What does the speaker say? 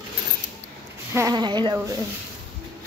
হ্যাঁ, এটা।